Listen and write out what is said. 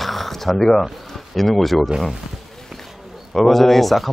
잔디가 있는 곳이거든. 얼마 전에 싹.